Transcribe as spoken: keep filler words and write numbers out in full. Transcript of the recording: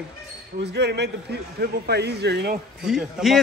It was good. It made the Pitbull fight easier, you know? He, he.